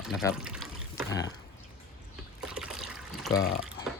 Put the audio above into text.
นะครับ ก็